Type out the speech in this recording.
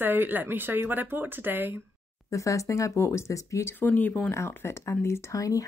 So let me show you what I bought today. The first thing I bought was this beautiful newborn outfit and these tiny